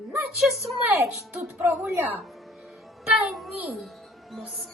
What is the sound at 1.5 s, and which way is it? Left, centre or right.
Speech, right.